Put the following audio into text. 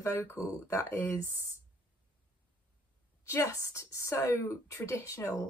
Vocal that is just so traditional.